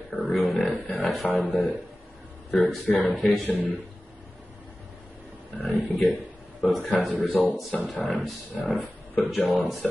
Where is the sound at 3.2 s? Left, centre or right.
Centre.